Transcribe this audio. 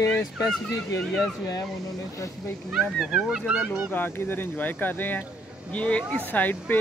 Specific areas जो हैं उन्होंने स्पेसिफाई किए हैं। बहुत ज़्यादा लोग आके इधर एंजॉय कर रहे हैं। ये इस साइड पे।